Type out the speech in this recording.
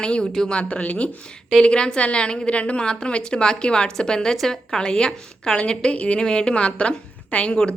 YouTube മാത്രം, അല്ലെങ്കിൽ Telegram ചാനലാണെങ്കിൽ ഇത് രണ്ടും മാത്രം വെച്ചിട്ട് ബാക്കി വാട്സപ്പ് എന്താ വെച്ചാൽ കളയുക. കളഞ്ഞിട്ട് ഇതിന് വേണ്ടി മാത്രം ടൈം കൊടുത്ത്.